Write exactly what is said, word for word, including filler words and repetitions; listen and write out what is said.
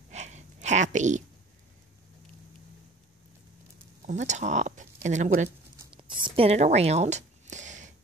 Happy on the top, and then I'm gonna spin it around.